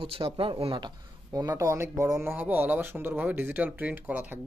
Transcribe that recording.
হচ্ছে আপনার ওড়নাটা, ওড়নাটা অনেক বড় ওড়না হবে, অল ওভার সুন্দরভাবে ডিজিটাল প্রিন্ট করা থাকবে।